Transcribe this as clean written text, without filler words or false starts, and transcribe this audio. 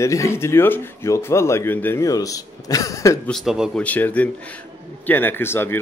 Nereye gidiliyor? Yok vallahi göndermiyoruz. Mustafa Koçerdin gene kısa bir